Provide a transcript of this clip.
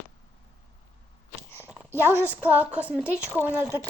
Я вже склала косметичку, вона така.